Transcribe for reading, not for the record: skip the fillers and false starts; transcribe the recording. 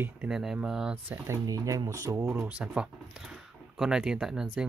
Thế nên là em sẽ thanh lý nhanh một số đồ sản phẩm. Con này thì hiện tại là dây.